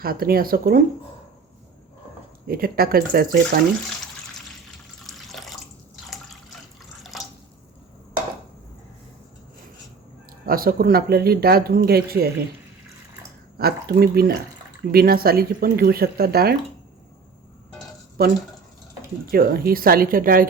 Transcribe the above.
हाताने असं करून याच्यात टाकत जायचं आहे पाणी. असं करून आपल्याला ही डाळ धुवून घ्यायची आहे. आता तुम्ही बिना सालीची पण घेऊ शकता डाळ, पण ही सालीच्या डाळ.